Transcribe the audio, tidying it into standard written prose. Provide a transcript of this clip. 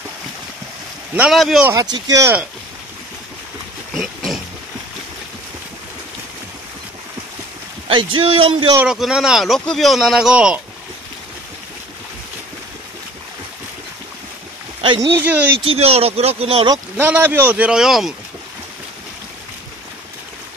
7秒89。はい、14秒67、6秒75。はい、21秒66の7秒04。